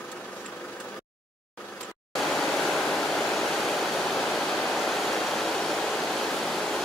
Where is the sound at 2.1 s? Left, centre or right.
Centre.